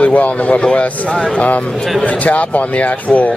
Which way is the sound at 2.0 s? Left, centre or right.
Left.